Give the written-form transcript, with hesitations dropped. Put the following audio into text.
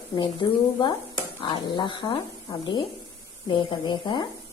மெதுவாக அழகாக அப்படியே வேக வேக.